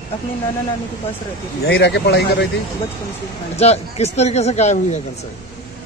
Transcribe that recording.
अपने नाना नानी के पास रहती थी। यहीं रह के पढ़ाई कर रही थी बचपन से। अच्छा, किस तरीके से गायब हुई है घर से?